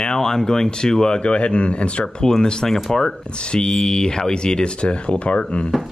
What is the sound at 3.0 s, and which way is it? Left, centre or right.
Speech, centre.